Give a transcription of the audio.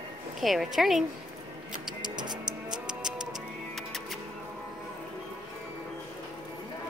Okay, we're turning.